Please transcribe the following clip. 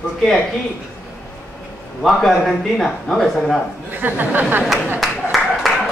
Porque aquí, vaca argentina no es sagrada.